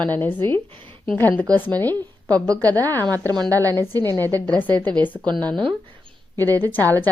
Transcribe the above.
అనేసి. ఇంకా అందుకోసమని పబ్బు కదా ఆ మాత్రం ఉండాలనేసి నేనైతే డ్రెస్ అయితే వేసుకున్నాను. ఇదైతే చాలా.